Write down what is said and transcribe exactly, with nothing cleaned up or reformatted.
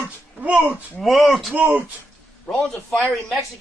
Woot! Woot! Woot! Roland's a fiery Mexican.